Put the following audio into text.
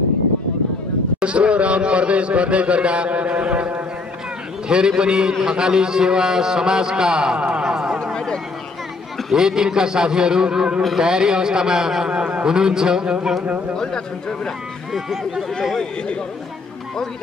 दोस्रो राउन्ड प्रवेश गर्दै गर्दा फेरि पनि थकाली सेवा समाजका ए टिमका साथीहरू तयारी अवस्थामा हुनुहुन्छ।